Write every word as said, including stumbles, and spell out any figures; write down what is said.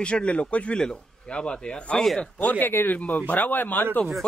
T shirt ले लो, कुछ भी ले लो। क्या बात है यार। आओ सर, और क्या, क्या भरा हुआ है माल तो।